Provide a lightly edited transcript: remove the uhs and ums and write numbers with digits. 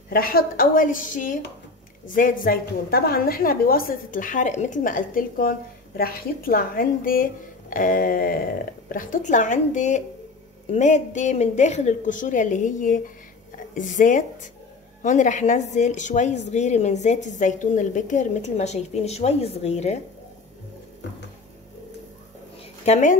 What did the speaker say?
رح أحط أول شي زيت زيتون. طبعا نحن بواسطة الحرق مثل ما قلت لكم رح يطلع عندي رح تطلع عندي مادة من داخل القشور اللي هي الزيت. هون رح نزل شوي صغيرة من زيت الزيتون البكر مثل ما شايفين، شوي صغيرة. كمان.